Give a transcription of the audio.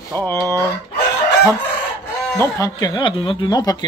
Noob pumpkin, tus noob pumpkin.